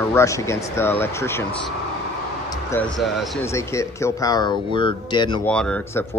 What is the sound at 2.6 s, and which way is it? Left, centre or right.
Speech, centre.